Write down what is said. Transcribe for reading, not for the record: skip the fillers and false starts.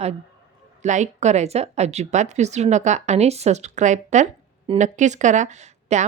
Like करायचं अजिबात विसरू नका आणि सबस्क्राईब तर नक्कीच करा.